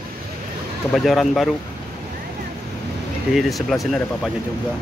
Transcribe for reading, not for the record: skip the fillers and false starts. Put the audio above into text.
Kebayoran Baru. Di sebelah sini ada bapaknya juga.